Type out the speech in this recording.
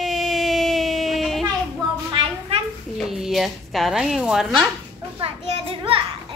Saya buang mayu kan? Iya, sekarang yang warna Lupa, dia ada dua.